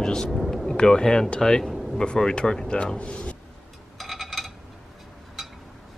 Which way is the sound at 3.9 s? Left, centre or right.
Centre.